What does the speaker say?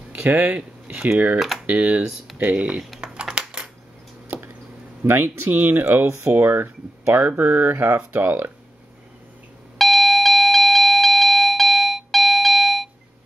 Okay, here is a 1904 Barber half dollar.